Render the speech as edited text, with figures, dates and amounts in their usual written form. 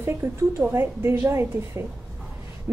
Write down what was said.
Fait que tout aurait déjà été fait.